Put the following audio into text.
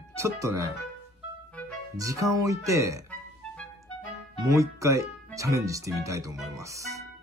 ちょっとね、時間を置いて、もう一回チャレンジしてみたいと思います。